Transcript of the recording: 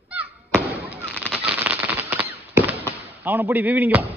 அவனை பிடி விவி, நீங்க வா.